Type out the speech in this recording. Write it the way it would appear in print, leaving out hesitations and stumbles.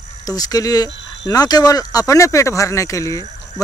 तो उसके लिए न केवल अपने पेट भरने के लिए।